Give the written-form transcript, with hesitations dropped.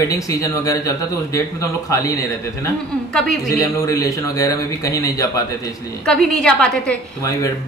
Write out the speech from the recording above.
Wedding season वगैरह चलता तो उस डेट में तो हम लोग खाली नहीं रहते थे ना, कभी भी। इसीलिए हम लोग रिलेशन वगैरह में भी कहीं नहीं जा पाते थे, इसलिए कभी नहीं जा पाते थे। तुम्हारी